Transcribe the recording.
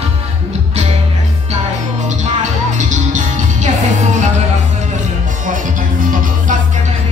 Que les caigo mal. Y esa es una de las 745 cosas que me